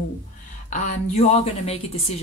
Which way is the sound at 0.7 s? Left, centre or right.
Left.